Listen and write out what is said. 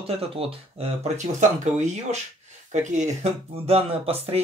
Вот этот вот противотанковый еж, как и данное построение.